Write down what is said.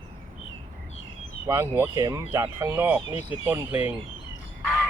วางหัวเข็มจากข้างนอกนี่คือต้นเพลง